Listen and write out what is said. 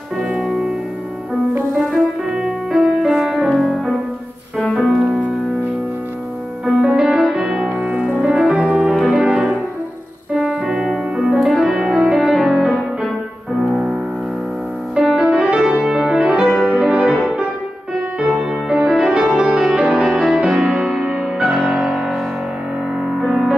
(no speech)